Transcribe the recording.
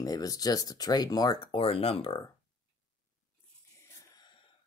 It was just a trademark or a number.